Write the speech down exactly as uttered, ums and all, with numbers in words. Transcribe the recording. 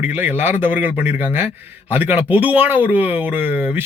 முடியல. எல்லாரும் தவறுகள் பண்ணியிருக்காங்க. அதுக்கான பொதுவான ஒரு ஒரு விஷயம்.